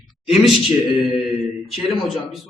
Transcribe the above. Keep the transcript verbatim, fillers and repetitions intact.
Demiş ki e, Kerim hocam bir